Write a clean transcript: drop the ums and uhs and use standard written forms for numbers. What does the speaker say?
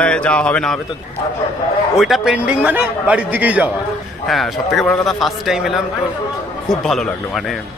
যাওয়া হবে না হবে, তো ওইটা পেন্ডিং, মানে বাড়ির দিকেই যাওয়া। হ্যাঁ, সব থেকে বড় কথা ফার্স্ট টাইম এলাম তো খুব ভালো লাগলো, মানে।